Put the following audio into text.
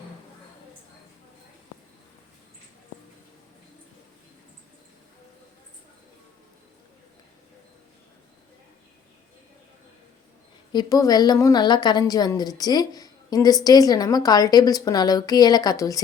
இப்போது வெல்லமும் நல்லா கரைஞ்சி வந்துருச்சு. இந்த ஸ்டேஜில் நம்ம 1/4 டேபிள் ஸ்பூன் அளவுக்கு ஏலக்காய் தூள்.